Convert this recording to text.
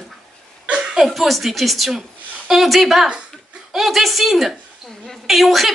On pose des questions, on débat, on dessine et on répond.